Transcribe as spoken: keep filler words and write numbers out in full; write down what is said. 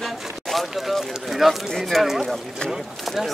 Plastiği nereye yaptın?